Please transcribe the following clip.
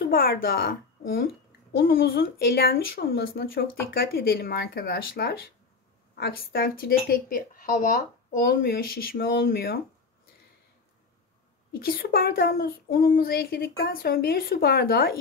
Su bardağı un. Unumuzun elenmiş olmasına çok dikkat edelim arkadaşlar. Aksi takdirde pek bir hava olmuyor, şişme olmuyor. 2 su bardağımız unumuzu ekledikten sonra 1 su bardağı